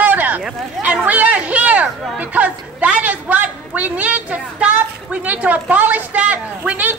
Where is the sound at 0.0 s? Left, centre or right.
Right.